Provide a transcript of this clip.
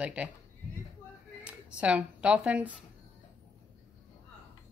Leg day. So, dolphins.